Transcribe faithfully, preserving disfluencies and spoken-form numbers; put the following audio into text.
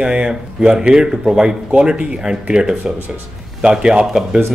आए हैं। We are here to provide quality and creative services ताकि आपका बिजनेस।